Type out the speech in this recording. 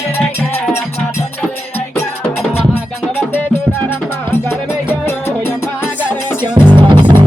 అమ్మ గంగవతే చూడరమ్మ గరమేశారు అమ్మ గరమేశారు.